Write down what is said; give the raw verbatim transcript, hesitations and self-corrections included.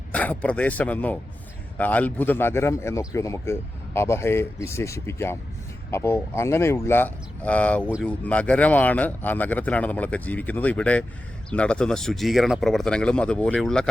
പ്രദേശമെന്നോ അത്ഭുത നഗരം എന്നൊക്കെയോ നമുക്ക് അബഹയെ വിശേഷിപ്പിക്കാം. അപ്പോൾ അങ്ങനെയുള്ള ആ, ഒരു നഗരമാണ്. ആ നഗരത്തിലാണ് നമ്മളൊക്കെ ജീവിക്കുന്നത്. ഇവിടെ നടത്തുന്ന ശുചീകരണ പ്രവർത്തനങ്ങളും അതുപോലെയുള്ള.